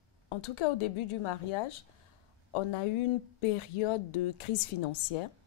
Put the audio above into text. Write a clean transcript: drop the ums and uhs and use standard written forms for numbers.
En tout cas, au début du mariage, on a eu une période de crise financière.